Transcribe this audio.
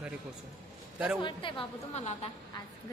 घरी पोहोचू. तर कसं वाटतंय बाबू तुम्हाला आता आज?